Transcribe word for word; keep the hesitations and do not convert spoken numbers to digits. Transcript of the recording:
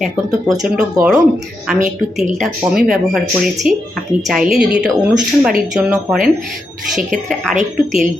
এখন তো প্রচণ্ড গরম, আমি একটু তেলটা কমই ব্যবহার করেছি। আপনি চাইলে যদি এটা অনুষ্ঠান বাড়ির জন্য করেন, সেক্ষেত্রে আরেকটু তেল।